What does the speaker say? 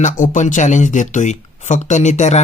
Open challenge देतोय, फक्त नित्या.